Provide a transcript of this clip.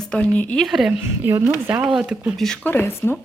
Настольні ігри, і одну взяла таку більш корисну.